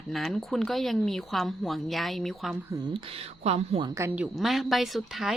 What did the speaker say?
นั้น คุณก็ยังมีความห่วงใยมีความหึง ความห่วงกันอยู่มากใบสุดท้าย